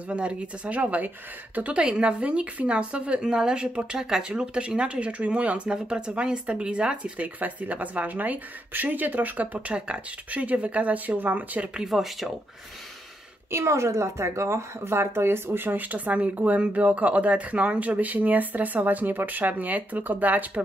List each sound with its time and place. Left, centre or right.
0.1 s speech: right
11.7 s speech: centre
13.5 s a woman's voice: right